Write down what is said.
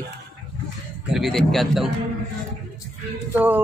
घर भी देख के आता हूँ। तो।